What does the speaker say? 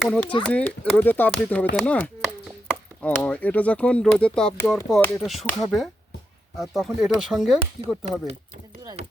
এখন হচ্ছে যে রোদে তাপ দিতে হবে, তাই না? ও, এটা যখন রোদে তাপ দেওয়ার পর এটা শুকাবে, আর তখন এটার সঙ্গে কি করতে হবে?